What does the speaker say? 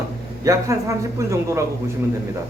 약 한 30분 정도라고 보시면 됩니다.